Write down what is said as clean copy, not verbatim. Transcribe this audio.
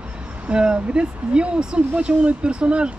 Vedeți, eu sunt vocea unui personaj.